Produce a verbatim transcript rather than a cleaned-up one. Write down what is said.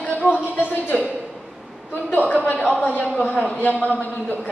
Roh kita sujud, tunduk kepada Allah yang Qahar, yang Maha menundukkan.